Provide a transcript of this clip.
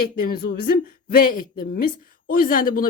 Eklemimiz bu bizim? V eklemimiz. O yüzden de buna